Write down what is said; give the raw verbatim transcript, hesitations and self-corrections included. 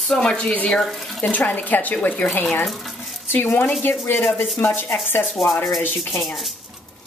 So much easier than trying to catch it with your hand. So you want to get rid of as much excess water as you can.